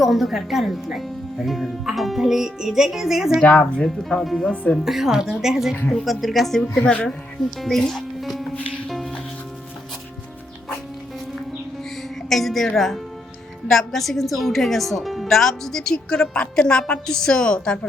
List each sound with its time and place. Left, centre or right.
0.0 s a woman's voice: centre
4.2 s a woman's voice: centre
4.4 s speech: left
4.8 s speech: centre
6.1 s a woman's voice: centre
6.6 s a woman's voice: left
7.6 s speech: centre
8.2 s music: centre
12.3 s a woman's voice: centre; by 17.7 s left